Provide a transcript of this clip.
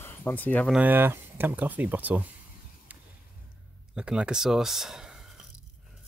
Fancy having a camp coffee bottle? Looking like a sauce.